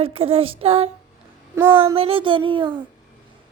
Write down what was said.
Arkadaşlar, normale dönüyor.